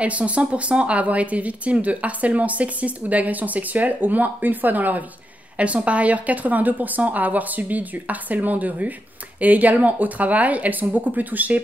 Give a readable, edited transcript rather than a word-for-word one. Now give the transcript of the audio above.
Elles sont 100% à avoir été victimes de harcèlement sexiste ou d'agression sexuelle au moins une fois dans leur vie. Elles sont par ailleurs 82% à avoir subi du harcèlement de rue. Et également au travail, elles sont beaucoup plus touchées.